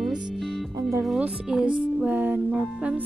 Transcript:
And the rules is when morphemes